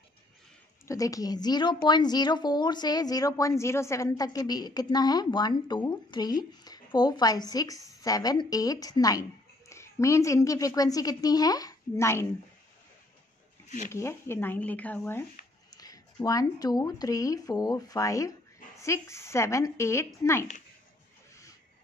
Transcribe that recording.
तो देखिए 0.04 से 0.07 तक के बीच कितना है, 1 2 3 4 5 6 7 8 9, मीन्स इनकी फ्रीक्वेंसी कितनी है, 9। देखिए ये 9 लिखा हुआ है, 1 2 3 4 5 6 7 8 9।